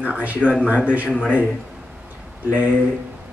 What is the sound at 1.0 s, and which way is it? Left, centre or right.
Speech, left.